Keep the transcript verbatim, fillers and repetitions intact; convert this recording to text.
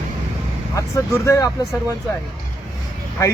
आजचं दुर्दैव आपल्या सर्वांचं आहे.